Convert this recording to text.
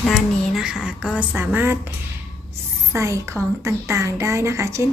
ด้านนี้นะคะก็สามารถ ใส่ของต่างๆได้นะคะ เช่น